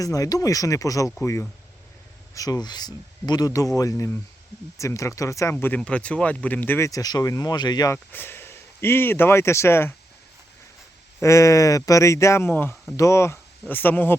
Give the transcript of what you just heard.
Знаю, думаю, що не пожалкую, що буду довольним цим тракторцем, будемо працювати, будемо дивитися, що він може, як. І давайте ще перейдемо до самого.